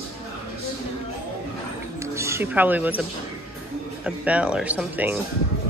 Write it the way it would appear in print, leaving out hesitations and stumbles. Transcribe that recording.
She probably was a belle or something.